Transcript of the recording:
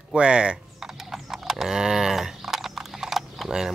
Square. Này là.